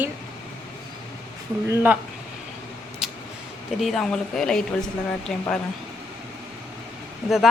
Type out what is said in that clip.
ஃபுல்லாக தெரியுதா உங்களுக்கு? லைட் வெளிச்சத்தில் காட்டுறேன் பாருங்கள். இதை தான்.